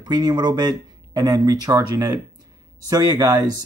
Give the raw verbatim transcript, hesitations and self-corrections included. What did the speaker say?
Cleaning a little bit and then recharging it. So yeah, guys,